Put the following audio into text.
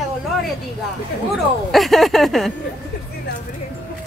Dolores, diga, puro.